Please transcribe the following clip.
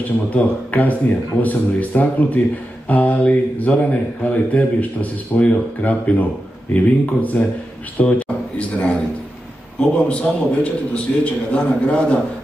Ćemo to kasnije posebno istaknuti, ali Zorane, hvala i tebi što si spojio Krapinu i Vinkovce, što će iznenaditi. Mogu vam samo obećati do sljedećega dana grada.